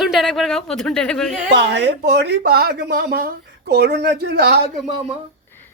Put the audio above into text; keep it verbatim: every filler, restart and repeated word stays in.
প্রথমটা একবার গাও, প্রথমটা একবার গাও। পায়ে পড়ি বাঘ মামা, করোনা যে রাগ মামা।